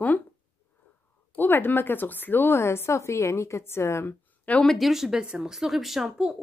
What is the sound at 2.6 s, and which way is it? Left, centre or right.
A woman's voice, left.